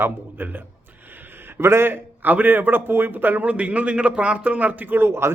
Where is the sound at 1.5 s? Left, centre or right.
Right.